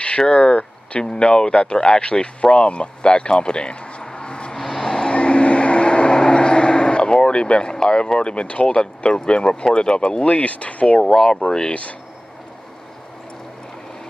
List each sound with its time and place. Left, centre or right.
0.3 s speech: left
4.6 s vehicle: centre
5.1 s vehicle: left
8.2 s speech: left
8.7 s speech: left
11.1 s speech: left